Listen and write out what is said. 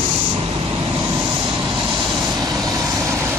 (no speech)